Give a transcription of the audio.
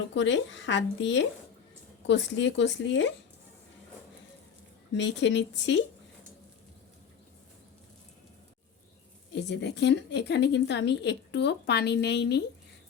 করে হাত দিয়ে কষলিয়ে কষলিয়ে মেখে নিচ্ছি। এই যে দেখেন, এখানে কিন্তু আমি একটুও পানি নেইনি।